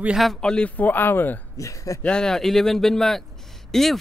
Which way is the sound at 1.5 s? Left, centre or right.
Left.